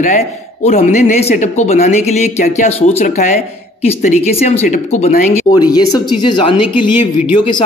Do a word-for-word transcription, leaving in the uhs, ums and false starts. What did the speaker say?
रहा है और हमने नए सेटअप को बनाने के लिए क्या क्या सोच रखा है, किस तरीके से हम सेटअप को बनाएंगे, और ये सब चीजें जानने के लिए वीडियो के साथ।